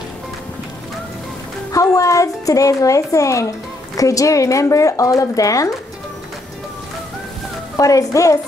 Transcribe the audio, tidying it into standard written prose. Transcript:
How was today's lesson? Could you remember all of them? What is this?